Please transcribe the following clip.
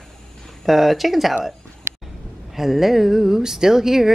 The chicken salad. Hello, still here.